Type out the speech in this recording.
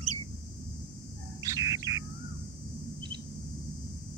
(no speech)